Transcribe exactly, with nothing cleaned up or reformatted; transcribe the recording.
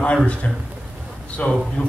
Irish tune. So you'll